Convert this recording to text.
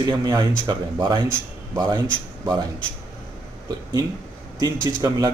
हम यहाँ इंच कर रहे हैं, 12 inch, 12 inch, 12 inch. तो इन तीन चीज़ का मिला।